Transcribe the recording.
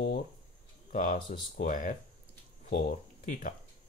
4 cos square 4 theta.